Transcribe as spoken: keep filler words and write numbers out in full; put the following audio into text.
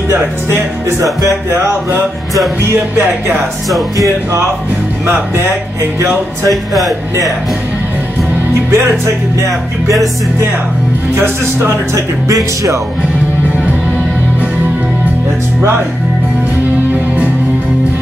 That I can stand is the fact that I love to be a bad guy. So get off my back and go take a nap. You better take a nap. You better sit down, because this is the Undertaker Big Show. That's right.